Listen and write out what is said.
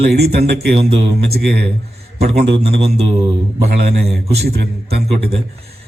ಇಡೀ ತಂಡಕ್ಕೆ ಒಂದು ಮೆಚ್ಚುಗೆ ಪಡ್ಕೊಂಡಿರೋದು ನನಗೊಂದು ಬಹಳನೇ ಖುಷಿ ತಂದ್ಕೊಟ್ಟಿದೆ.